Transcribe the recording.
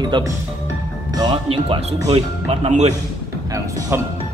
Yên tâm. Đó, những quả súp hơi bát 50, hàng súp hầm.